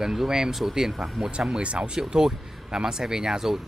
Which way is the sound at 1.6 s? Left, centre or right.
Right.